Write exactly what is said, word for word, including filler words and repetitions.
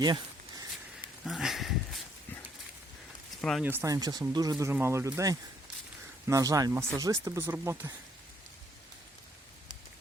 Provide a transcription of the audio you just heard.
Є. Справді, останнім часом дуже-дуже мало людей. На жаль, масажисти без роботи.